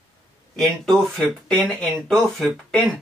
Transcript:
into 15 into 15।